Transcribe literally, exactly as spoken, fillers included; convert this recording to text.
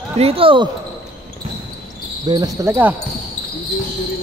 three two. Benas talaga.